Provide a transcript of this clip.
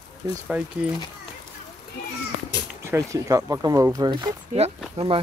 Hier Spikey. Schatje, ik pak hem over. Ja, ga maar.